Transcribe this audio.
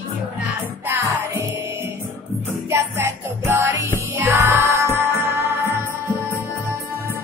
Un altare, ti aspetto gloria.